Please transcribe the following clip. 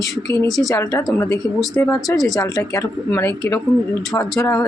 শুকিয়ে নিয়েছি চালটা, তোমরা দেখে বুঝতেই পারছো যে চালটা কীরকম ঝরঝরা।